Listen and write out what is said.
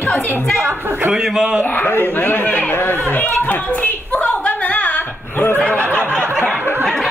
一口气，加油！可以吗？可以，没问题，没问题。一口气，不喝我关门了啊！